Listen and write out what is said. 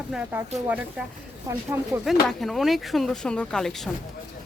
আপনারা তারপরে অর্ডারটা কনফার্ম করবেন। দেখেন অনেক সুন্দর সুন্দর কালেকশন।